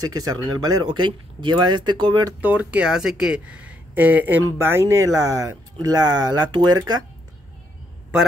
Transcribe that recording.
Que se arruine el valero, ok. Lleva este cobertor que hace que envaine la tuerca. Para